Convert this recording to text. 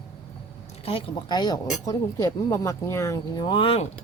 ไกลก็บ่ไกลดอก คนกรุงเทพฯมันบ่มักย่างพี่น้อง